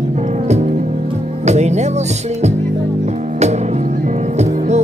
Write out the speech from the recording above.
They never sleep.